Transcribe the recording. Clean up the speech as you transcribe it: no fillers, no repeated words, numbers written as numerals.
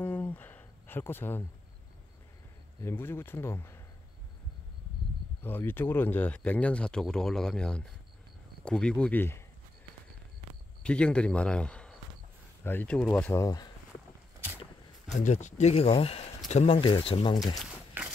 할 곳은 무주구천동 위쪽으로 이제 백련사 쪽으로 올라가면 굽이굽이 비경들이 많아요. 이쪽으로 와서 이제 여기가 전망대예요. 전망대.